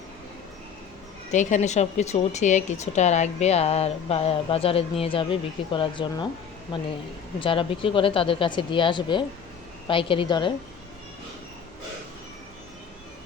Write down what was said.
তো এখানে সব কিছু উঠিয়ে কিছুটা রাখবে আর বাজারে নিয়ে যাবে বিক্রি করার জন্য, মানে যারা বিক্রি করে তাদের কাছে দিয়ে আসবে পাইকারি দরে।